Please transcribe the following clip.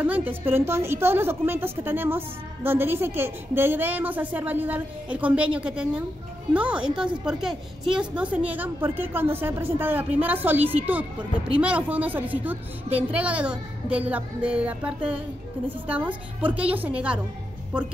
Renuentes, pero entonces, y todos los documentos que tenemos donde dice que debemos hacer validar el convenio que tienen, no, entonces, ¿por qué? Si ellos no se niegan, ¿por qué cuando se ha presentado la primera solicitud? Porque primero fue una solicitud de entrega de la parte que necesitamos, ¿por qué ellos se negaron? ¿Por qué?